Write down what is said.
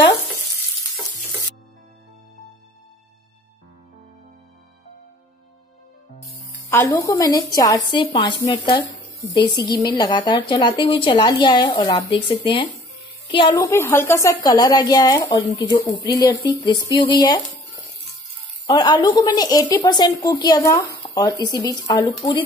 आलूओं को मैंने 4 से 5 मिनट तक देसी घी में लगातार चलाते हुए चला लिया है और आप देख सकते हैं कि आलूओं पे हल्का सा कलर आ गया है और इनकी जो ऊपरी लेयर थी क्रिस्पी हो गई है। और आलू को मैंने 80% कुक किया था और इसी बीच आलू पूरी